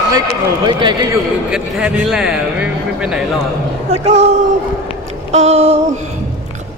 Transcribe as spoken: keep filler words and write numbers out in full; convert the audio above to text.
ไม่โอ้โหไม่ไกลก็อยู่กันแค่นี้แหละไม่ไม่ไปไหนหรอก แล้วก็ เออ